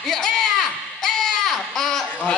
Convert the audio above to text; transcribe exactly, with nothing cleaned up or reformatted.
Iya. Ea, ea. Ah.